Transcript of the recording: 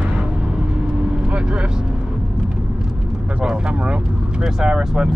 Oh, it drifts. There's got a camera out. Chris Harris went.